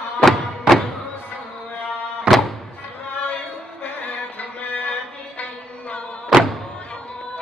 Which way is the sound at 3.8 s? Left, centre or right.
Left.